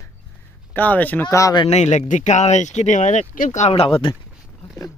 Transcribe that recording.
کاوش نوں کاوڑ نہیں لڳدی، کاوش کݙے ویندے، کیوں کاوڑا ودے؟